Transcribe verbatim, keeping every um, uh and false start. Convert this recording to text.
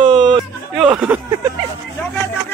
Yo.